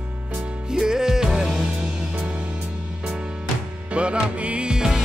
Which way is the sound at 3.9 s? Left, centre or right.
Right.